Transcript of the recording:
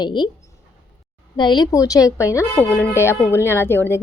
Daily పూజ చేయకపోయినా పువ్వులు ఉంటే ఆ పువ్వుల్ని అలా దేవుడి దగ్గర.